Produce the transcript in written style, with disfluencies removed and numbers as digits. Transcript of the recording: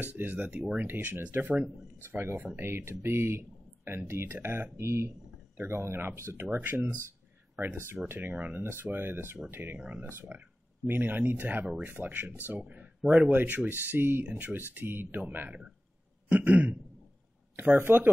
Is that the orientation is different. So if I go from A to B and D to E, they're going in opposite directions. Right, this is rotating around in this way, this is rotating around this way, meaning I need to have a reflection. So right away, choice C and choice T don't matter. If I reflect